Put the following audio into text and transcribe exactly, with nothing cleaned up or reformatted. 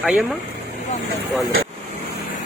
అయ్యమ్మా వంద.